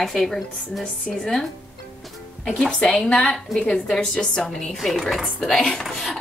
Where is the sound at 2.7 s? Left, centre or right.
Centre.